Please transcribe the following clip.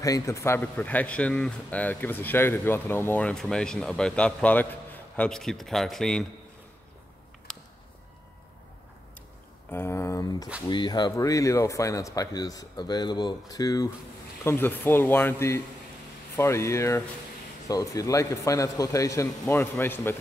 Paint and fabric protection. Give us a shout if you want to know more information about that product. Helps keep the car clean. And we have really low finance packages available too. Comes with full warranty for a year. So if you'd like a finance quotation, more information about the